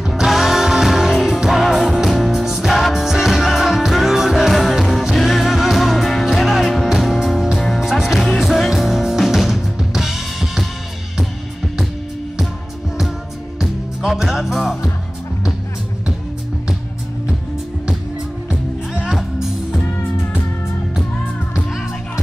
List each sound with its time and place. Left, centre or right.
0.0 s music: centre
13.6 s music: centre
18.9 s music: centre
19.8 s music: left